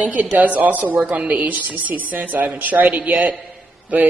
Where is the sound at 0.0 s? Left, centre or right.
Right.